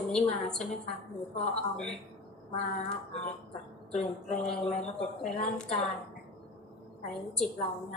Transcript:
นี้มาใช่ไหมคะหนูก็เอา มา ปรับเปลี่ยนแปลงในระบบในร่างกายนะ ใช้จิตเรานะ